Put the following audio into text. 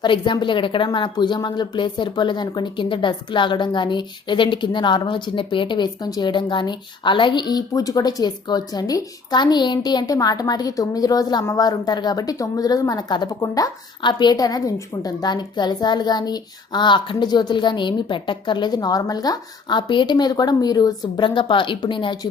For example ఇక్కడెక్కడ మన పూజా మందిలో ప్లేస్ సరిపోలేదు అనుకోండి, కింద డస్క్ లాగడం కానీ, లేదంటే కింద నార్మల్గా చిన్న పీట వేసుకొని చేయడం కానీ, అలాగే ఈ పూజ కూడా చేసుకోవచ్చు అండి. కానీ ఏంటి అంటే మాట మాటికి 9 రోజులు అమ్మవారు ఉంటారు కాబట్టి 9 రోజులు మనం కదపకుండా ఆ పీట అనేది ఉంచుకుంటాం. దానికి కలశాలు కానీ అఖండ జ్యోతులు కానీ ఏమీ పెట్టక్కర్లేదు. నార్మల్గా ఆ పీట మీద కూడా మీరు శుభ్రంగా ఇప్పుడు నేను